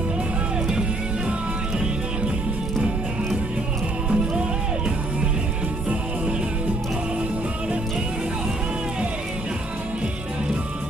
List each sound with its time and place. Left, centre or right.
0.7 s music: centre
4.1 s music: right